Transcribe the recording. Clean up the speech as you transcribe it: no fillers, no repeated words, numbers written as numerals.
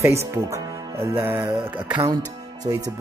Facebook account. So it's.